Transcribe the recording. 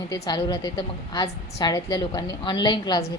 ते चालू राहते. तर मग आज शाळेतल्या लोकांनी ऑनलाईन क्लास घेतला.